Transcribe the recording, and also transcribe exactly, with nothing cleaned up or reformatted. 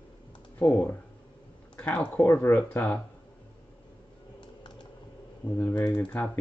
Four. Kyle Korver up top. Wasn't a very good copy.